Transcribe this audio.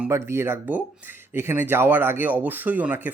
Number দিয়ে রাখবো। এখানে যাওয়ার আগে অবশ্যই ওনাকে।